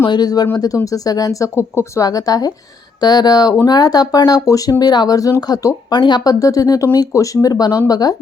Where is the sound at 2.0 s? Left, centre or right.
Left.